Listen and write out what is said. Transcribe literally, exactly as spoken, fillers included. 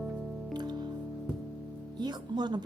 Їх можна.